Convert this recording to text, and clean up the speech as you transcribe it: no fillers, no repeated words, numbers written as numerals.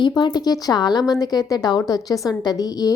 ఈ పాటికే చాలా మందికి అయితే డౌట్ వచ్చేసి ఉంటుంది.